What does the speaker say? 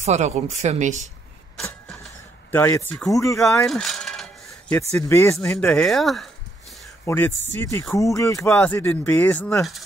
Forderung für mich. Da jetzt die Kugel rein, jetzt den Besen hinterher und jetzt zieht die Kugel quasi den Besen.